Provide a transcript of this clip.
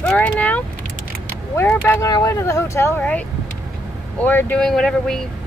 But right now, we're back on our way to the hotel, right? Or doing whatever we